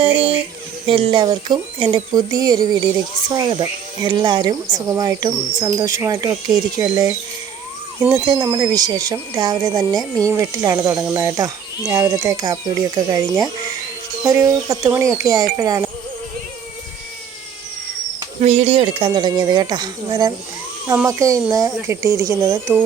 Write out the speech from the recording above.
എല്ലാവർക്കും എന്റെ പുതിയൊരു വീഡിയോയിലേക്ക് സ്വാഗതം. എല്ലാവരും സുഖമായിട്ടും സന്തോഷമായിട്ടും ഒക്കെ ഇരിക്കുമല്ലേ? ഇന്നത്തെ നമ്മുടെ വിശേഷം രാവിലെ തന്നെ മീൻ വെട്ടിലാണ് തുടങ്ങുന്നത് കേട്ടോ. രാവിലത്തെ കാപ്പികുടിയൊക്കെ കഴിഞ്ഞ് ഒരു 10 മണിയൊക്കെ ആയപ്പോഴാണ് വീഡിയോ എടുക്കാൻ തുടങ്ങിയത് കേട്ടോ. അന്നേരം നമുക്ക് ഇന്ന് കിട്ടിയിരിക്കുന്നത്.